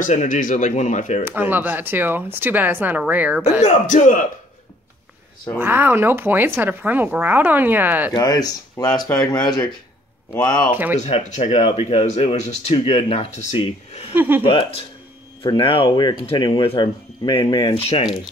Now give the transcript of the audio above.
Energies are like one of my favorite things. I love that too. It's too bad it's not a rare, but. Nubtub! So, wow, no points had a Primal Groudon yet. Guys, last pack magic. Wow. Can we just have to check it out because it was just too good not to see. But for now, we are continuing with our main man, Shiny.